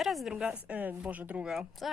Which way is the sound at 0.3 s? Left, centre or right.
Centre.